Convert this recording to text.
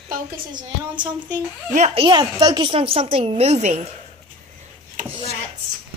Focuses in on something? Yeah, focused on something moving. Rats.